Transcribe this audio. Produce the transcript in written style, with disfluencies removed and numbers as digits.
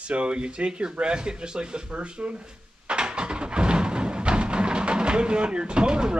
So you take your bracket just like the first one, put it on your totem.